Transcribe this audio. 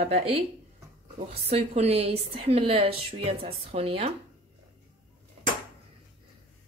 كهربائي وخصو يكون يستحمل شوية تاع السخونيه.